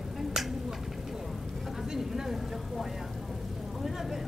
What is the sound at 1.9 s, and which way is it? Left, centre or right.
Vehicle, centre.